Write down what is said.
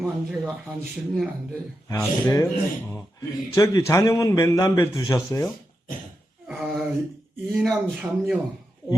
한 지가 한 10년 안 돼요. 아, 그래요? 저기 자녀분 몇 남매 두셨어요? 아, 이남 삼녀.